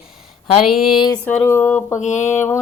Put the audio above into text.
हरी स्वरूप घेऊन.